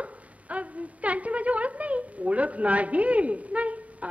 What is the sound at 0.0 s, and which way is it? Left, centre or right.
Speech, right.